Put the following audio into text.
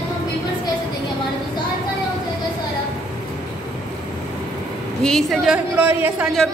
हम पेपर्स कैसे देंगे? हमारा तो ज़ाया हो जाएगा सारा। هي سڄو هڪڙو هي اسان جو.